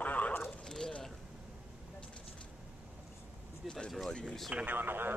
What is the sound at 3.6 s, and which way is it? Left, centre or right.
Speech, centre.